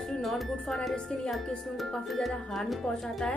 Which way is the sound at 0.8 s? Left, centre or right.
Centre.